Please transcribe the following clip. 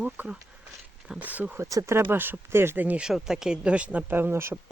Мокро, там сухо. Це треба, щоб тиждень йшов такий дощ, напевно, щоб.